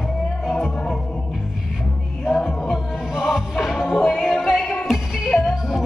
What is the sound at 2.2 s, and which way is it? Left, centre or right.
Music, centre.